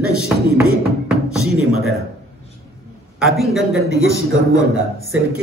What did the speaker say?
Nan shine me? Shine magana. Abin gangan da ya shiga ruwan ga salke.